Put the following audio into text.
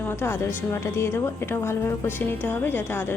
মতো আদা রসুন বাটা দিয়ে দেবো। এটাও ভালোভাবে কষিয়ে নিতে হবে যাতে আদা